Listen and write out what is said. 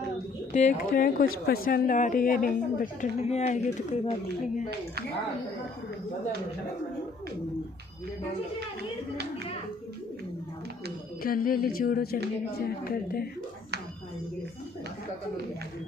देखते हैं कुछ पसंद आ रही है नहीं, बट नहीं आएगी तो कोई बात नहीं है। जल्दी जल्दी जोड़ो, जल्दी जल्दी चेक करते हैं।